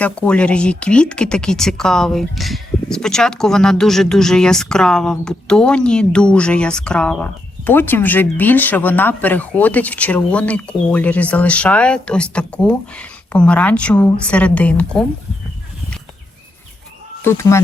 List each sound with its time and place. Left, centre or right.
0.0 s speech: centre
17.2 s speech: centre